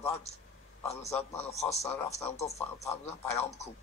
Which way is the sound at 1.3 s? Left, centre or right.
Centre.